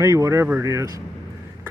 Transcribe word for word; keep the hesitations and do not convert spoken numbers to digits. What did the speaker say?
Me, whatever it is.